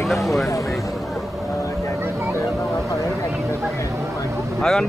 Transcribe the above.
അത്.